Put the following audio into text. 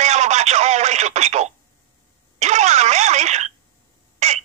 Damn about your own race of people. You one of the mammies.